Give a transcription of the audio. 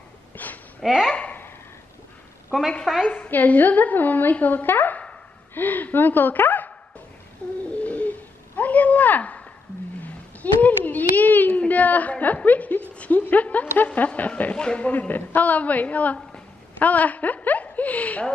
É? Como é que faz? Quer ajuda pra mamãe colocar? Vamos colocar? Olha lá! Que linda! Bonitinha! Olha lá, mãe, olha lá. Olha lá.